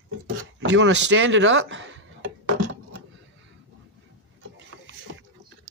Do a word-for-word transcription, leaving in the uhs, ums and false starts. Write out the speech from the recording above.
You wanna stand it up.